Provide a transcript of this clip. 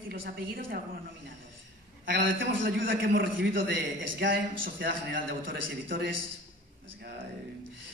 Los apellidos de algunos nominados. Agradecemos la ayuda que hemos recibido de SGAE, Sociedad General de Autores y Editores, SGAE,